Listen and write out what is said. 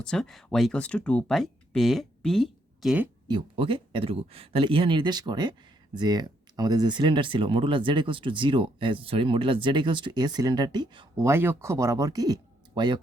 হচ্ছে y equals to 2 pi P K U, okay, এতটুকু। তাহলে ইহা নির্দেশ করে যে আমাদের যে সিলিন্ডার ছিল modulus z equals to 0, sorry, modulus z equals to a, সিলিন্ডারটি Y অক্ষ বরাবর কি, ওয়াই।